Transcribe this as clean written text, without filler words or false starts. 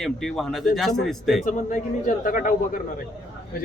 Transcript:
MT वाहनाचं जास्त दिसतंय. त्यांचं म्हणणं आहे की मी जनता काटा उभा करणार आहे. म्हणजे.